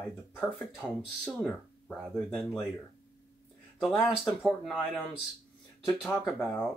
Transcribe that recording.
The perfect home sooner rather than later. The last important items to talk about.